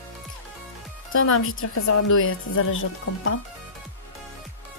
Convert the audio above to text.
To nam się trochę załaduje, to zależy od kompa.